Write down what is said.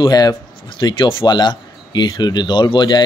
है switch off वाला, ये इशू रिजॉल्व हो जाए।